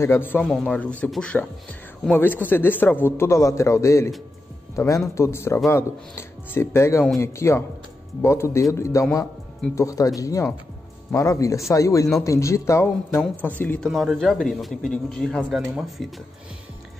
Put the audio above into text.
Da sua mão na hora de você puxar. Uma vez que você destravou toda a lateral dele, tá vendo? Todo destravado. Você pega a unha aqui, ó, bota o dedo e dá uma entortadinha, ó. Maravilha. Saiu, ele não tem digital, então facilita na hora de abrir, não tem perigo de rasgar nenhuma fita.